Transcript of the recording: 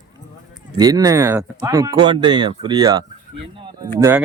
என்னங்க உட்காந்துட்டீங்க ஃப்ரீயா? இந்த.